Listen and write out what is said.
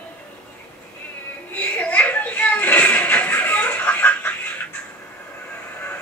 Let me go.